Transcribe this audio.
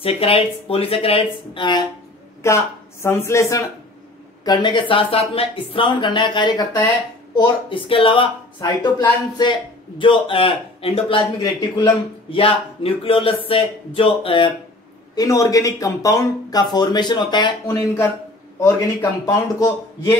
Saccharides, polysaccharides का संश्लेषण करने के साथ साथ में स्रावण करने का कार्य करता है। और इसके अलावा साइटोप्लाज्म से जो एंडोप्लाज्मिक रेटिकुलम या न्यूक्लियोलस से जो इनऑर्गेनिक कंपाउंड का फॉर्मेशन होता है, उन इनका ऑर्गेनिक कंपाउंड को ये